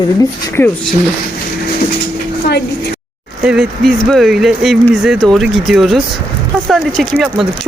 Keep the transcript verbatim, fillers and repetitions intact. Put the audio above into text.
Biz çıkıyoruz şimdi. Haydi. Evet, biz böyle evimize doğru gidiyoruz. Hastanede çekim yapmadık.